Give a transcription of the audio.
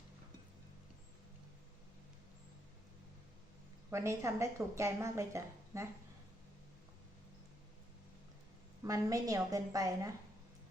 วันนี้ทำได้ถูกใจมากเลยจ้ะนะ มันไม่เหนียวเกินไปนะ